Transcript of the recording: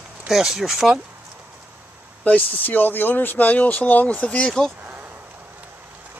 Passenger front. Nice to see all the owner's manuals along with the vehicle.